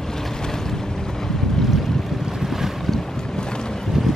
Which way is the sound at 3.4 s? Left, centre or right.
Centre.